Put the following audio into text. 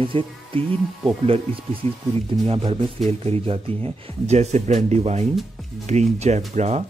से 3 popular species पूरी दुनिया भर में सेल करी जाती हैं, जैसे Brandywine, green zebra